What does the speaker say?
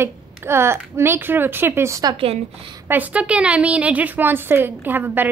Make sure the chip is stuck in. By stuck in, I mean it just wants to have a better